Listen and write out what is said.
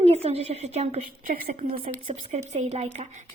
Nie zdążycie w przeciągu 3 sekund zostawić subskrypcję i lajka.